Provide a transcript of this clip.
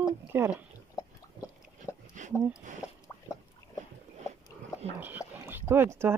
Киара. Киарушка. Что, детвора?